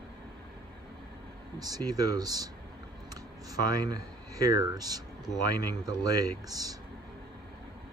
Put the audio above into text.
You see those fine hairs lining the legs.